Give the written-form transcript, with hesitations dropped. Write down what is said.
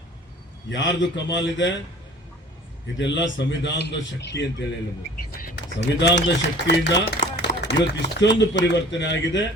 ಯಾರ್ದು ಕಮಾಲಿದೆ? ಇದೆಲ್ಲ ಸಂವಿಧಾನದ ಶಕ್ತಿ ಅಂತ ಹೇಳಿ ಹೇಳ್ಬೋದು. ಸಂವಿಧಾನದ ಶಕ್ತಿಯಿಂದ ಇವತ್ತು ಇಷ್ಟೊಂದು ಪರಿವರ್ತನೆ ಆಗಿದೆ.